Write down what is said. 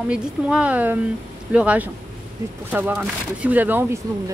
Mais dites-moi leur âge, juste pour savoir un petit peu. Si vous avez envie, sinon vous ne